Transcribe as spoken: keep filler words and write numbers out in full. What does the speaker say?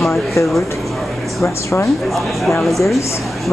My favorite restaurant, Malagos.